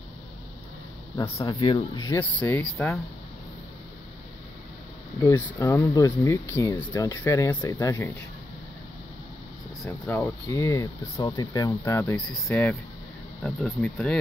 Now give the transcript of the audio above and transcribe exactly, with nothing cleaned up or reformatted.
Da Saveiro G seis, tá? Dois, ano dois mil e quinze. Tem uma diferença aí, tá, gente? Essa central aqui, o pessoal tem perguntado aí se serve da dois mil e treze.